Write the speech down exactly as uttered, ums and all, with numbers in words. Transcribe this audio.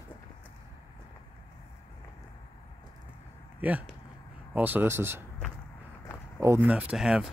Yeah. Also, this is old enough to have